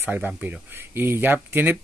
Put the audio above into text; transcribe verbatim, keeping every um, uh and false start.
El vampiro. Y ya tiene.